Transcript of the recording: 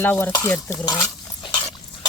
நல்லா உரசி எடுத்துக்கிடுவோம்.